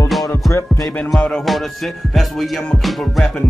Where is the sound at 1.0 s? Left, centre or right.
Centre.